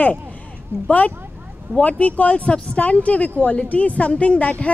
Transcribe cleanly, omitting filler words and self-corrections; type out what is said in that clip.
But what we call substantive equality is something that